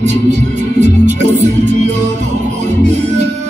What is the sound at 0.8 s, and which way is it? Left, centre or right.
Music, right.